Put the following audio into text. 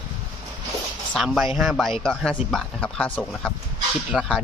3 ใบ 5 ใบก็ 50 บาทนะครับ ค่าส่งนะครับ คิดราคา